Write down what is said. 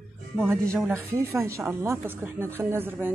Bon، هذه جولة خفيفة ان شاء الله parce que حنا دخلنا زربان.